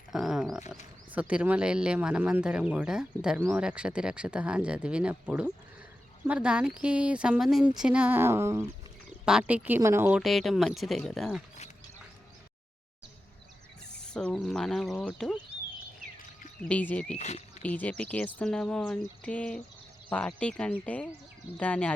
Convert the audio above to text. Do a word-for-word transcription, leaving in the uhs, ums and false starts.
So Tirumala వెళ్ళే మనమందరం కూడా ధర్మో రక్షతి రక్షితః అని చదివినప్పుడు మరి దానికి సంబంధించిన పార్టీకి మనం ఓటేయటం మంచిదే కదా. సో మన ఓటు బీజేపీకి. బీజేపీకి వేస్తున్నాము అంటే పార్టీ కంటే దాని.